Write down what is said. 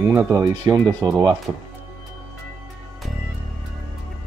En una tradición de Zoroastro.